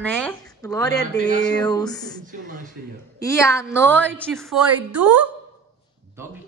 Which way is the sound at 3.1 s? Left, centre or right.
Centre.